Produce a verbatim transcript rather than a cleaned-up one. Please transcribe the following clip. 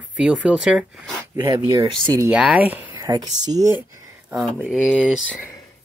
Fuel filter. You have your C D I. I can see it. Um, it is.